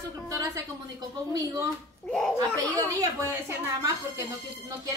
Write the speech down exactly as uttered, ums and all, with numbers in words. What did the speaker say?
Suscriptora se comunicó conmigo. Apellido dije, puede decir nada más porque no, no quiere.